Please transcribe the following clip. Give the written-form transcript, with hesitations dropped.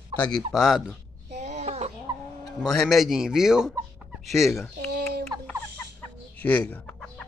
Tá gripado? Toma um remedinho, viu? Chega. Chega.